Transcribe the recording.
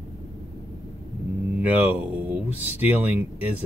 No, stealing isn't.